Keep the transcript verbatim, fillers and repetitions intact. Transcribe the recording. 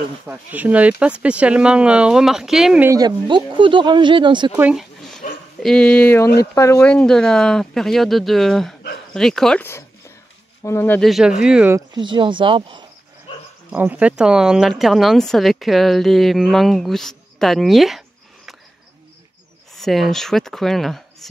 Je n'avais pas spécialement remarqué, mais il y a beaucoup d'orangers dans ce coin. Et on n'est pas loin de la période de récolte. On en a déjà vu plusieurs arbres. En fait, en alternance avec les mangoustaniers. C'est un chouette coin là.